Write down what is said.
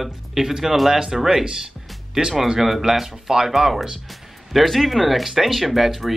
If it's gonna last a race. This one is gonna last for 5 hours. There's even an extension battery.